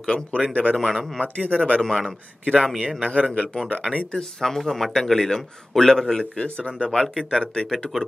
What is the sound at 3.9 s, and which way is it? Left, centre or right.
Speech, centre.